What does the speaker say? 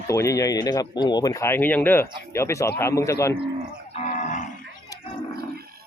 ตัวใหญ่ๆนี่นะครับบ่หัวาเพิ่นขายหรือยังเด้อเดี๋ยวไปสอบถามมึงซะก่อน